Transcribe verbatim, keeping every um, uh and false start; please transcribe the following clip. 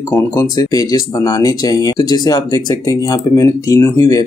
कौन कौन से पेजेस बनाने चाहिए। तो जैसे आप देख सकते हैं कि यहाँ पे मैंने तीनों ही वेब।